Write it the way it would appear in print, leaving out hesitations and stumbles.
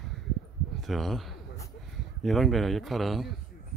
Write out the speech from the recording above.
자, 예당대의 역할은.